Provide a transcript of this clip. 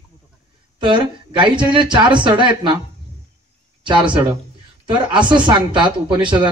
तर गाईचे जे चार सड आहेत ना, चार सड, तर असं सांगतात उपनिषदात.